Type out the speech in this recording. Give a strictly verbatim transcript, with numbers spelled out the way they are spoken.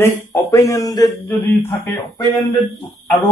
Open ended যদি থাকে, open ended আৰু।